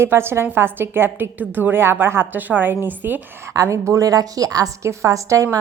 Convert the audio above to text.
পাচ্ছেন আমি ফার্স্টে ক্র্যাবটা একটু ধরে আবার হাতটা সরাই নিছি। আমি বলে রাখি, আজকে ফার্স্ট টাইম।